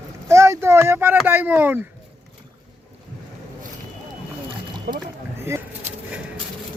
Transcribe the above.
এই তো এপারে ডায়মন্ড।